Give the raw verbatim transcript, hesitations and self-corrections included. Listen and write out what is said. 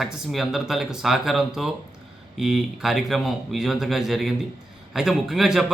Success మీ అందరి తాలూకు సహకారంతో ఈ కార్యక్రమం విజయవంతంగా జరిగింది. అయితే ముఖ్యంగా చెప్ప.